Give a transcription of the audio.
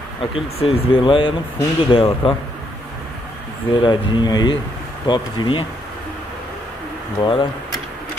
Aquilo que vocês vê lá é no fundo dela, tá? Zeradinho aí, top de linha. Bora.